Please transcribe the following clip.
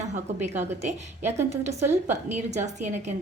ಹಾಕೋಬೇಕಾಗುತ್ತೆ. ಯಾಕಂತಂದರೆ ಸ್ವಲ್ಪ ನೀರು ಜಾಸ್ತಿ ಏನಕ್ಕೆ.